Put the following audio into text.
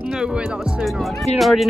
No way, that was so nice. If you didn't already